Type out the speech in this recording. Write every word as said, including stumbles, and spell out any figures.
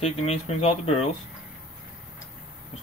Take the main springs off the barrels.